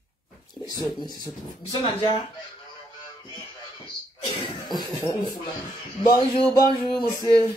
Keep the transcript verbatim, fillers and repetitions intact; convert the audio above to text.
Monsieur, monsieur. Bonjour, bonjour, monsieur.